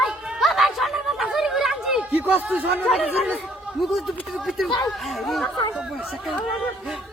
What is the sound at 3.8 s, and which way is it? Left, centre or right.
Speech, centre.